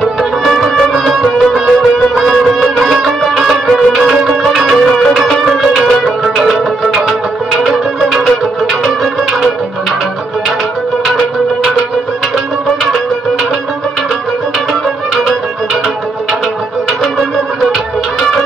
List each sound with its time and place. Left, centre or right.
0.5 s music: centre
4.8 s music: centre
11.1 s music: centre